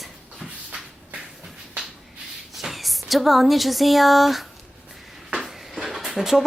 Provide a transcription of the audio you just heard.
Yes. 줘봐, 언니 주세요.